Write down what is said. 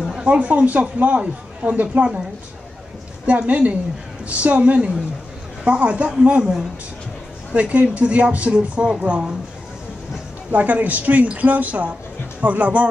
All forms of life on the planet. There are many, so many, but at that moment they came to the absolute foreground, like an extreme close-up of laboratory.